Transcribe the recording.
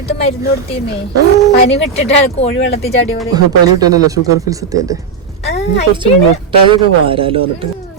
മരുന്ന് കൊടുത്തിരുന്നേ, പനി വിട്ടിട്ടാണ് കോഴി വെള്ളത്തിൽ ചാടിയ പോലെ. പനി കിട്ടാനല്ല, ഷുഗർ ഫിൽസ് എത്തിയന്റെ. കുറച്ച് മുട്ടായൊക്കെ വാരാലോ പറഞ്ഞിട്ട്.